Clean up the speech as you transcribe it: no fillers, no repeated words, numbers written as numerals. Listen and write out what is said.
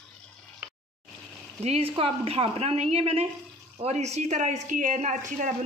जी। इसको अब ढांपना नहीं है मैंने, और इसी तरह इसकी है ना अच्छी तरह।